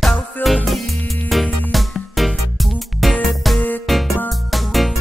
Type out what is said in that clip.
Tau feohi, puke pē ke maʻu.